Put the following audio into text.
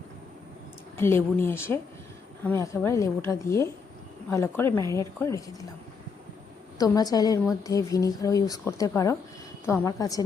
লেবু নিয়ে এসে আমি একেবারে লেবুটা দিয়ে ভালো করে ম্যারিনেট করে রেখে দিলাম। তোমরা চাইলে এর মধ্যে ভিনিগারও ইউজ করতে পারো। তো আমার কাছে